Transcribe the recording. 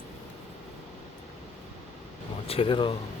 뭐 제대로.